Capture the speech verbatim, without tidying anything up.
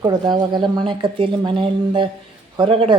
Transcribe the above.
ಕೊಡೋದು. ಆವಾಗೆಲ್ಲ ಮಣೆ ಕತ್ತಿಯಲ್ಲಿ ಮನೆಯಿಂದ ಹೊರಗಡೆ.